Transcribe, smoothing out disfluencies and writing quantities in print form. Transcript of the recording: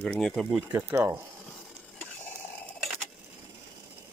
Вернее, это будет какао.